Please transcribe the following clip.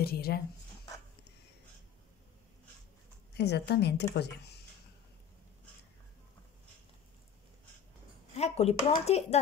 Esattamente così. Eccoli pronti da.